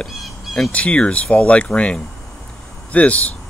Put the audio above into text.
And tears fall like rain. This